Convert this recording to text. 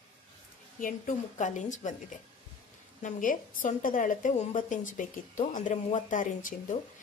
8.75 inch ಬಂದಿದೆ. ನಮಗೆ ಸೊಂಟದ ಅಳತೆ 9 ಇಂಚ್ ಬೇಕಿತ್ತು, ಅಂದರೆ 36 ಇಂಚಿಂದು.